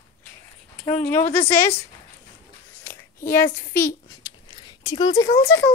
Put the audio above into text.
Kaylin, do you know what this is? He has feet. Tickle, tickle, tickle.